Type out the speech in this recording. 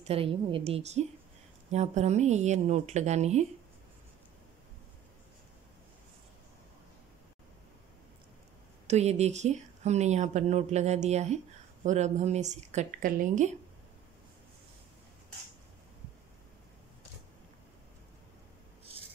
तरह यूँ, ये देखिए यहाँ पर हमें ये नोट लगाने हैं। तो ये देखिए हमने यहाँ पर नोट लगा दिया है और अब हम इसे कट कर लेंगे।